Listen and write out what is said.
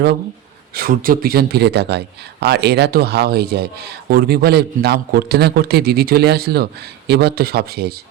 বাবু। সূর্য পিছন ফিরে তাকায়, আর এরা তো হা হয়ে যায়। উর্মি বলে, নাম করতে না করতে দিদি চলে আসলো, এবার তো সব শেষ।